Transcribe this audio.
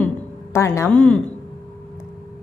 பணம்.